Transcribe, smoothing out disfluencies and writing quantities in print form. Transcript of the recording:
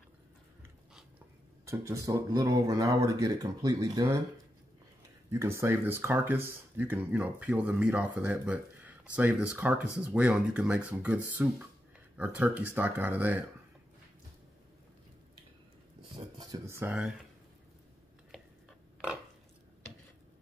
Took just a little over an hour to get it completely done. You can save this carcass. You can, peel the meat off of that, but save this carcass as well, and you can make some good soup or turkey stock out of that. Set this to the side.